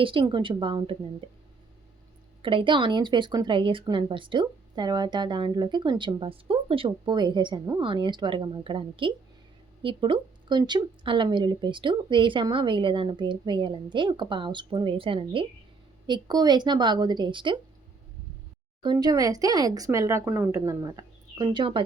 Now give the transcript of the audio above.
Taste ఇంకొంచెం బాగుంటుంది అంతే. ఇక్కడైతే ఆనియన్స్ వేసుకొని ఫ్రై చేసుకున్నాను ఫస్ట్. తర్వాత దాంట్లోకి కొంచెం పసుపు, కొంచెం ఉప్పు వేసేసాను ఆనియన్స్ త్వరగా మగ్గడానికి. ఇప్పుడు కొంచెం అల్లం వెల్లుల్లి పేస్ట్ వేసామా వేయలేదా అన్న పేరుకి వేయాలంతే. ఒక పావు స్పూన్ వేసానండి. ఎక్కువ వేసినా బాగోదు టేస్ట్. కొంచెం వేస్తే ఆ ఎగ్ స్మెల్ రాకుండా ఉంటుందన్నమాట. కొంచెం.